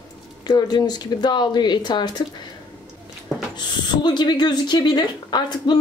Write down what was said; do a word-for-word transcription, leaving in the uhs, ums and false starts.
Gördüğünüz gibi dağılıyor et artık. Sulu gibi gözükebilir. Artık bunu